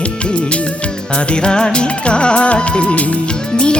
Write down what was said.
അതിറാണി കാട്ടിൽ.